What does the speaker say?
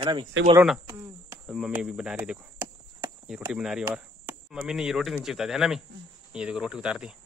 है ना मम्मी, सही बोल रहा हूँ ना? मम्मी अभी बना रही है, देखो ये रोटी बना रही है। और मम्मी ने ये रोटी नीचे उतार दी है ना मम्मी, ये देखो रोटी उतार दी।